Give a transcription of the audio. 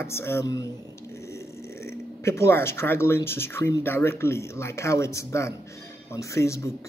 People are struggling to stream directly like how it's done on Facebook.